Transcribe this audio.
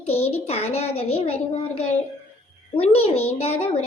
தேடி தானாகவே வருவார்கள். உன்னை வேண்டாத.